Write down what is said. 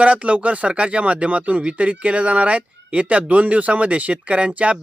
लवकर सरकारच्या माध्यमातून वितरित केल्या जाणार आहेत. येत्या 2 दिवसामध्ये शेतकऱ्यांच्या.